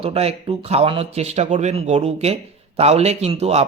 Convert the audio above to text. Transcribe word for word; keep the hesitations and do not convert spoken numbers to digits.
ততটা একটু খাওয়ানোর চেষ্টা করবেন গরুকে, তাহলে কিন্তু।